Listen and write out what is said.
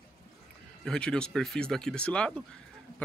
Eu retirei os perfis daqui desse lado.